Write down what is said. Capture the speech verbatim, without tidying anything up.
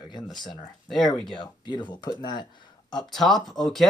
Get in the center. There we go. Beautiful. Putting that up top. Okay.